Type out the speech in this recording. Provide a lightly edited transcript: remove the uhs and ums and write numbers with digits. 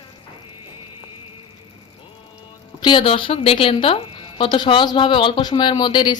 প্রিয় দর্শক, দেখলেন তো কত সহজভাবে অল্প সময়ের মধ্যে।